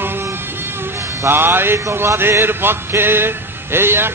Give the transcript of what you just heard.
তাই তোমাদের পক্ষে এই এক।